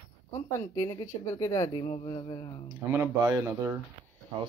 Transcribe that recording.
Kung panty, nagit siya kay daddy mo, bala bala. I'm gonna buy another house.